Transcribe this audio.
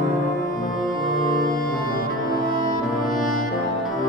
(no speech)